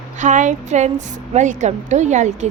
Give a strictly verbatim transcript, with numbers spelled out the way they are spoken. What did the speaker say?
Hi friends, welcome to Yazh.